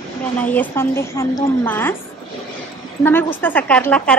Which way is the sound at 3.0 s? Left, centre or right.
Centre.